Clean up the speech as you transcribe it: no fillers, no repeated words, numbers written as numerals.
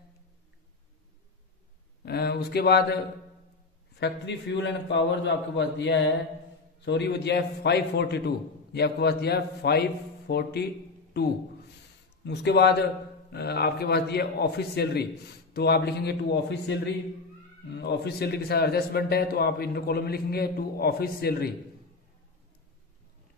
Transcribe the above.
उसके बाद factory fuel and power जो आपके पास दिया है, सॉरी वो दिया है 542, ये आपके पास दिया है 542। उसके बाद आपके पास दिया है ऑफिस सैलरी, तो आप लिखेंगे to office salary, office salary के साथ एडजस्टमेंट है तो आप इनर कॉलम में लिखेंगे to office salary.